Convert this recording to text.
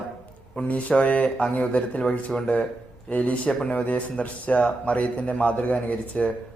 ഉണ്ണീശോയെ അങ്ങേ ഉദരത്തിൽ വഹിച്ചുകൊണ്ട് ഏലീശ്യ പുണ്യവതിയെ സന്ദർശിച്ച മറിയത്തിന്റെ മാതൃക അനുകരിച്ച്.